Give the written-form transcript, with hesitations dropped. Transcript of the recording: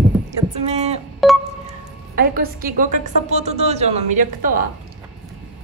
4つ目、愛子式合格サポート道場の魅力とは？